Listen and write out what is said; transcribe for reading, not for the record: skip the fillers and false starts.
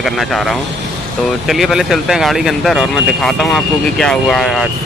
करना चाह रहा हूँ। तो चलिए पहले चलते हैं गाड़ी के अंदर और मैं दिखाता हूँ आपको कि क्या हुआ है आज।